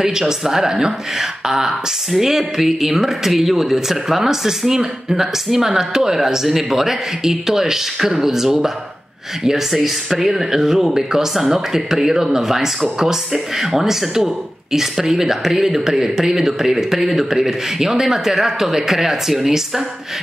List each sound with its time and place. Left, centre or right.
0.2 s speech: centre
6.4 s speech: centre